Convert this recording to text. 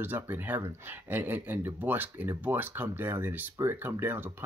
Up in heaven, and the voice come down, and the Spirit come down upon.